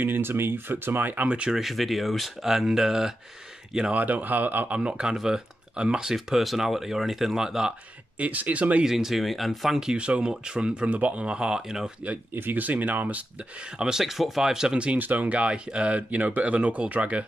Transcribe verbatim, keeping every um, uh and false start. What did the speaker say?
Into me for, to my amateurish videos, and uh, you know, I don't have, I'm not kind of a, a massive personality or anything like that. It's it's amazing to me, and thank you so much from, from the bottom of my heart. You know, if you can see me now, I'm a, I'm a six foot five, seventeen stone guy. Uh, you know, bit of a knuckle dragger.